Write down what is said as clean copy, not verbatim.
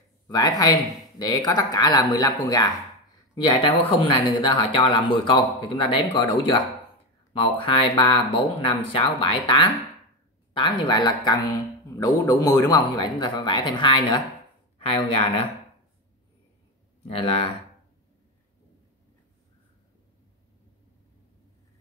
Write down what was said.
Vẽ thêm để có tất cả là 15 con gà. Như vậy trong cái khung này người ta họ cho là 10 con, thì chúng ta đếm coi đủ chưa? 1 2 3 4 5 6 7 8. 8 như vậy là cần đủ 10 đúng không? Như vậy chúng ta phải vẽ thêm 2 nữa, hai con gà nữa. Này là.